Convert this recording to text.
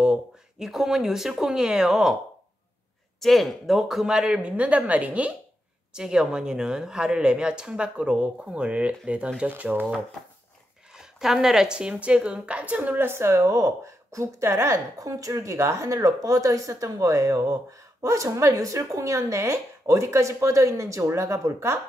이 콩은 유술콩이에요. 잭, 너 그 말을 믿는단 말이니? 잭의 어머니는 화를 내며 창밖으로 콩을 내던졌죠. 다음날 아침 잭은 깜짝 놀랐어요. 굵다란 콩줄기가 하늘로 뻗어 있었던 거예요. 와, 정말 유술콩이었네. 어디까지 뻗어 있는지 올라가 볼까?